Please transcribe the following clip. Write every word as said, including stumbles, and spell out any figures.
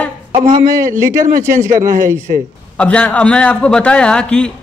अब हमें लीटर में चेंज करना है इसे। अब जा, अब मैं आपको बताया कि।